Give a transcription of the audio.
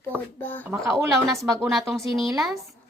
Pod ba? Makaulaw nas bag-o na tong sinilas.